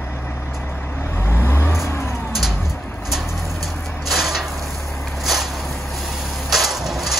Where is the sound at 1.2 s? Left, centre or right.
Left.